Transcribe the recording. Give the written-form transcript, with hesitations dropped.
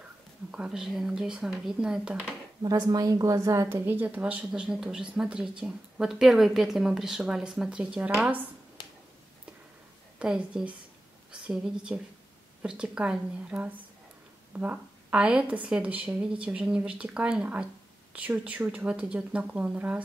Ну как же, я надеюсь, вам видно это. Раз мои глаза это видят, ваши должны тоже. Смотрите. Вот первые петли мы пришивали, смотрите, раз. Да и здесь все, видите, вертикальные. Раз, два. А это следующее, видите, уже не вертикально, а чуть-чуть вот идет наклон. Раз.